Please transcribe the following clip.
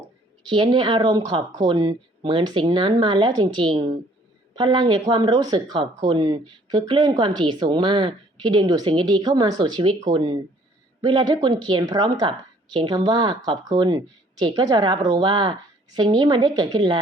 เขียนในอารมณ์ขอบคุณเหมือนสิ่งนั้นมาแล้วจริงๆ พลังแห่งความรู้สึกขอบคุณ คือคลื่นความถี่สูงมากที่ดึงดูดสิ่งดีๆเข้ามาสู่ชีวิตคุณ เวลาที่คุณเขียนพร้อมกับเขียนคำว่าขอบคุณ จิตก็จะรับรู้ว่าสิ่งนี้มันได้เกิดขึ้นแล้ว